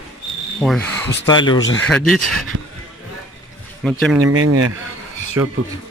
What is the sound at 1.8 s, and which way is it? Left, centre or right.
Speech, centre.